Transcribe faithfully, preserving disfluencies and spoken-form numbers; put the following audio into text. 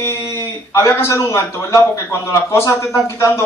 Y había que hacer un alto, ¿verdad? Porque cuando las cosas te están quitando